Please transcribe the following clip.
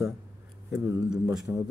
Hepimizin Cumhurbaşkanıdır.